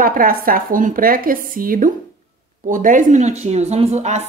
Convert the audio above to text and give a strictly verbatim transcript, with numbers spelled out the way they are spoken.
Lá para assar forno pré-aquecido por dez minutinhos. Vamos assar.